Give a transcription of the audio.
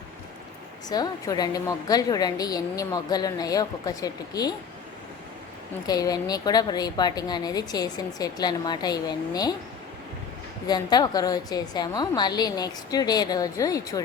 So చూడండి మొగ్గలు చూడండి ఎన్ని మొగ్గలు ఉన్నాయో ఒక్కొక్క చెట్టుకి. ఇంకా ఇవన్నీ కూడా రీపాటింగ్ అనేది చేసిన చెట్లు అనమాట ఇవన్నీ. ఇదంతా ఒకరోజు చేసాము. మళ్ళీ నెక్స్ట్ డే రోజు చూడండి.